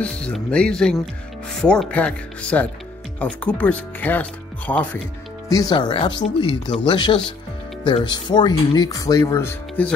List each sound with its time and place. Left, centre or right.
0.0 s speech: centre
5.5 s speech: centre